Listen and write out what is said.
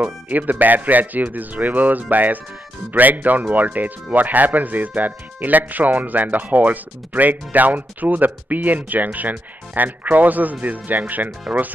So if the battery achieves this reverse bias breakdown voltage, what happens is that electrons and the holes break down through the PN junction and crosses this junction,